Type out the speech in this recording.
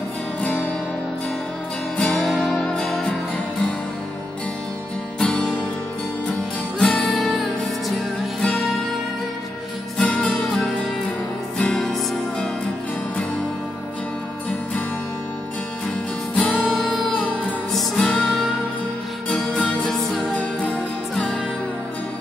Lift your head, throw away your thoughts of the foreign smile reminds us of the time.